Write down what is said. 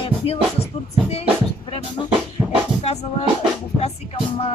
Била с турците и същевременно е показала любовта си към